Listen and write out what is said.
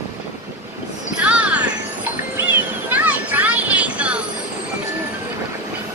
Star. Triangle.